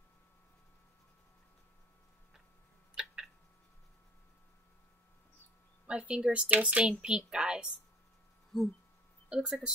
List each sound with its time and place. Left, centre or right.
2.9 s cat: centre
5.9 s a woman's voice: centre
8.5 s speech: centre
9.3 s a woman's voice: centre